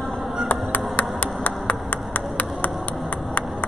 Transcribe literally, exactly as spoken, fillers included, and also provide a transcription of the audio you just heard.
(no speech)